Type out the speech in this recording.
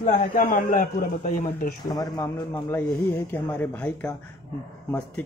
है क्या मामला है पूरा बताइए हमारे दर्शकों। हमारे मामला यही है कि हमारे भाई का मस्तिष्क।